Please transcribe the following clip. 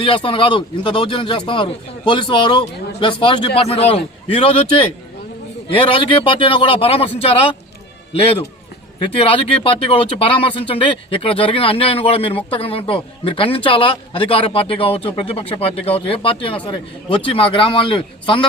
చేస్తాను కాదు, ఇంత దౌర్జన్యం చేస్తున్నారు పోలీసు వారు plus forest department వారు. ఈ రోజు వచ్చి ఏ రాజకీయ పార్టీ అయినా కూడా పరామర్శించారా? లేదు. ప్రతి రాజకీయ పార్టీ కూడా వచ్చి పరామర్శించండి. ఇక్కడ జరిగిన అన్యాయాన్ని కూడా మీరు ముక్తకంఠంతో మీరు ఖండించాలా? అధికార పార్టీ కావచ్చు, ప్రతిపక్ష పార్టీ కావచ్చు, ఏ పార్టీ అయినా సరే వచ్చి మా గ్రామాన్ని.